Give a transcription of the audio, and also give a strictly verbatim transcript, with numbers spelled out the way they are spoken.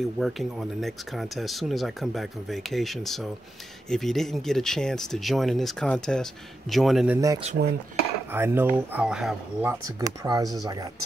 Working on the next contest as soon as I come back from vacation. So if you didn't get a chance to join in this contest, join in the next one. I know I'll have lots of good prizes. I got